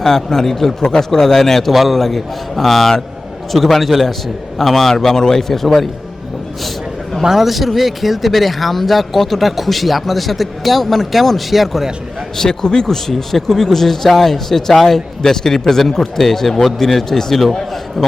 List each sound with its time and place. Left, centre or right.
0.0 s a man's voice: centre
6.6 s a sound: centre
7.2 s a man's voice: centre
12.4 s a man's voice: left
12.9 s speech: centre
17.5 s a sound: centre